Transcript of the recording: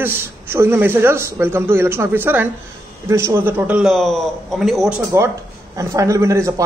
Is showing the messages, welcome to election officer, and it will show the total how many votes are got, and final winner is a.